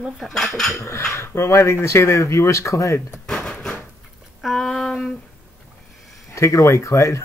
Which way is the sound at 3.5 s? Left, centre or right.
Centre.